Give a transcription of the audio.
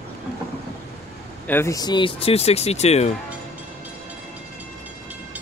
FEC 262.